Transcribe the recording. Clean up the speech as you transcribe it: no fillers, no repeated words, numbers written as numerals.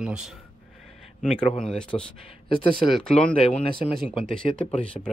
Un micrófono de estos. Este es el clon de un SM57, por si se